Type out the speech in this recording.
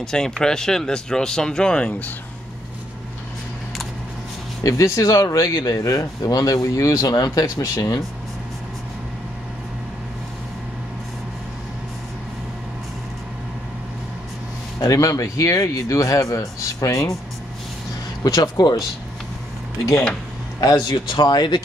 Maintain pressure, let's draw some drawings. If this is our regulator, the one that we use on Amtex machine, and remember here you do have a spring, which of course, again, as you tie the